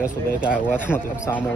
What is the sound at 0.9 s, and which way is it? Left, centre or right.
Speech, centre.